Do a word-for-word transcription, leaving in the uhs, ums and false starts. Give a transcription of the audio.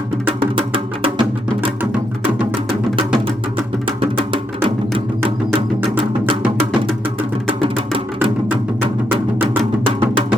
(no speech)